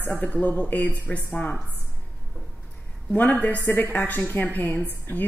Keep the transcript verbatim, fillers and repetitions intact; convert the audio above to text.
Of the global AIDS response. One of their civic action campaigns,